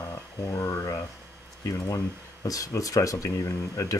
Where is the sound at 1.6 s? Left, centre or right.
Left.